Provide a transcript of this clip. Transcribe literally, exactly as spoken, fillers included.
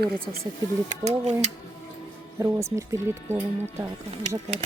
Це все підлітковий розмір підлітковому. Так, жакет.